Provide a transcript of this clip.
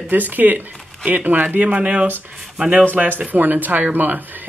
This kit, when I did my nails lasted for an entire month.